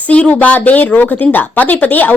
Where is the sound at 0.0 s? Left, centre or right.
Left.